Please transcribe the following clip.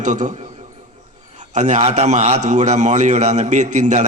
હતો અને આટામાં હાથ ગોળા મોળીઓડા અને 2-3 દાડા.